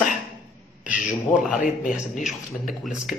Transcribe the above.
باش الجمهور العريض ما يحسبنيش خفت منك ولا سكت.